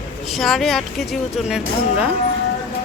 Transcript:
8.5 KG ওজনের কুমড়া।